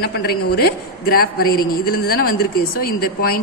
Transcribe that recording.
என்ன பண்றீங்க? ஒரு கிராஃப் வரைகிறீங்க. இதுல இருந்து தானே வந்திருக்கு. ஸோ இந்த பாயிண்ட்.